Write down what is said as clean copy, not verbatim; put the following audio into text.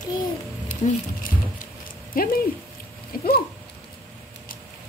Yummy. Ito.